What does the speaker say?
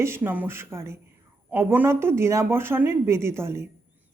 নমস্কারে অবনত দীনাবসানের বেদিতলে।